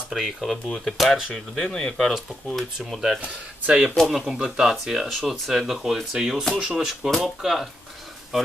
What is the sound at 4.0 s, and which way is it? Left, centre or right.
Speech, centre.